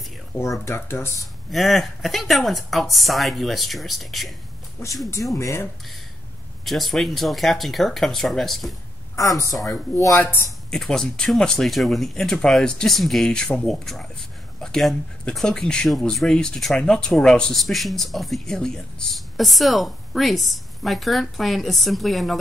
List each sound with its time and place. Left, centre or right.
0.4 s speech: left
1.2 s speech: centre
5.0 s speech: left
6.6 s speech: centre
9.1 s speech: left
10.1 s speech: left
10.7 s speech: centre